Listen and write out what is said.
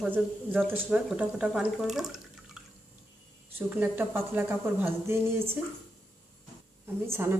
যত সময় ফোটা ফোটা পানি পড়বে। শুকনো একটা পাতলা কাপড় ভাঁজ দিয়ে নিয়েছি। আমি ছানা।